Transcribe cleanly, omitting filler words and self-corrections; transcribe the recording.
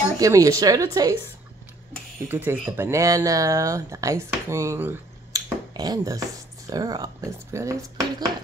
You give me your shirt a taste. You can taste the banana, the ice cream, and the syrup. It's pretty good.